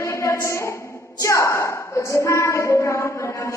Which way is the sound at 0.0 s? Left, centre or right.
Left.